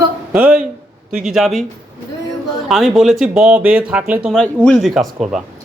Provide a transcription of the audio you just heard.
এই তুই কি যাবি? আমি বলেছি ব বে থাকলে তোমরা উইল দিয়ে কাজ করবা।